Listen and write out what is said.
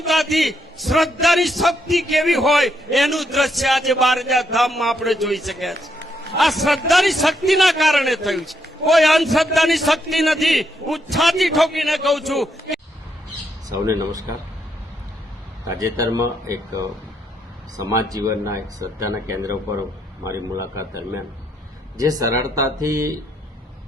થી શ્રદ્ધાની શક્તિ કેવી હોય એનું દ્રશ્ય આજે બારેજા ધામમાં આપણે જોઈ શક્યા છે. આ શ્રદ્ધાની શક્તિના કારણે થયું છે, કોઈ અંધશ્રદ્ધાની શક્તિ નથી. હું છાતી ઠોકીને કહું છું. સૌને નમસ્કાર. તાજેતરમાં એક સમાજ જીવનના એક શ્રદ્ધાના કેન્દ્ર ઉપર મારી મુલાકાત દરમિયાન જે સરળતાથી